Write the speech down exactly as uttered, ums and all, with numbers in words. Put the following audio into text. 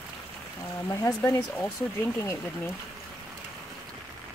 Uh, my husband is also drinking it with me.